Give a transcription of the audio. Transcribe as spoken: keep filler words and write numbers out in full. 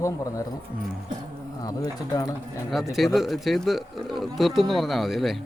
പറഞ്ഞായിരുന്നു. അത് വെച്ചിട്ടാണ് ഞങ്ങൾ അത് ചെയ്ത് ചെയ്ത് തീർത്തെന്ന് പറഞ്ഞാൽ മതി അല്ലേ?